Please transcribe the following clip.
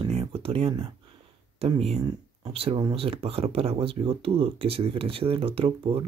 Ecuatoriana. También observamos el pájaro paraguas bigotudo, que se diferencia del otro por